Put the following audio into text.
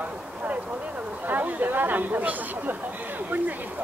그래, 저기 가면 잘안 보이지만.